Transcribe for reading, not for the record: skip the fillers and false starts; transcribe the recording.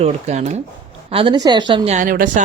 കൊടുക്കുകയാണ്. അതിനുശേഷം ഞാനിവിടെ